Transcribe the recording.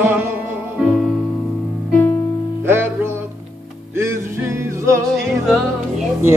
That rock is Jesus. Jesus.